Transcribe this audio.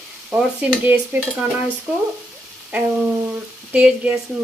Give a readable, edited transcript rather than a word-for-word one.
और SIM gas पे पकाना है इसको, और तेज़ गैस में।